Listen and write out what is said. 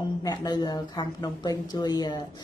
អ្នកនៅខាងភ្នំពេញជួយ។